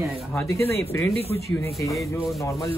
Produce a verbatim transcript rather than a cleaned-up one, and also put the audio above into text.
आएगा। हाँ देखिए ना, ये प्रिंट ही कुछ यूनिक है, ये जो नॉर्मल।